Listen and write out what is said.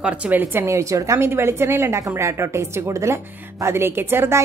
കുറച്ച് വെളിച്ചെണ്ണ ഒഴിച്ചു കൊടുക്കാം. ഇത് വെളിച്ചെണ്ണയിൽ ഉണ്ടാക്കുമ്പോഴാട്ടോ ടേസ്റ്റ് കൂടുതൽ. അപ്പോൾ അതിലേക്ക് ചെറുതായി